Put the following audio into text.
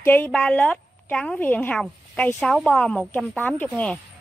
Chi ba lớp trắng viền hồng, cây 6 bo 180 ngàn.